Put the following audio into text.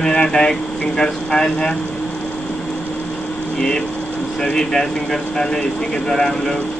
मेरा die sinkers file है, ये सभी die sinkers file है। इसी के द्वारा हम लोग।